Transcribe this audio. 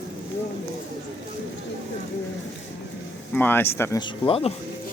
Майстерня шоколаду.